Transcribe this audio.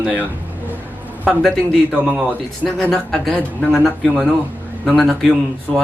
Na yon. Pagdating dito, mga otits, nanganak agad. Nanganak yung ano, nanganak yung